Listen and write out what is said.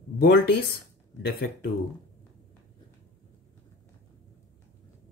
Bolt is defective.